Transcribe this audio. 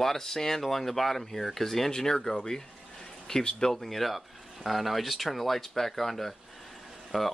A lot of sand along the bottom here because the engineer goby keeps building it up. Now I just turned the lights back on to